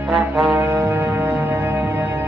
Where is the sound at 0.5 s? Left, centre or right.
Right.